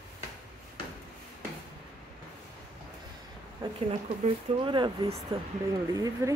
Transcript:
Aqui na cobertura, a vista bem livre.